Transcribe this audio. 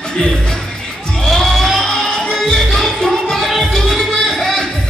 Yeah. Oh, we go somebody good.